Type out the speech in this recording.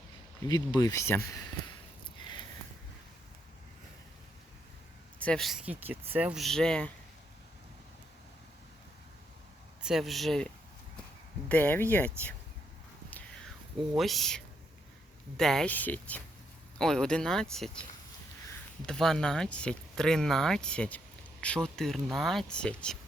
Відбився. Це ж скільки? Це вже 9. Ось 10. Ой, 11. 12, 13, 14.